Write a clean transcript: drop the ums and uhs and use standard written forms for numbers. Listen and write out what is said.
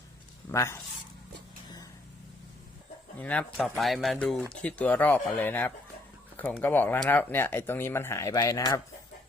มา นี่นะครับต่อไปมาดูที่ตัวรอกกันเลยนะครับ ผมก็บอกแล้วนะครับ เนี่ยไอ้ตรงนี้มันหายไปนะครับ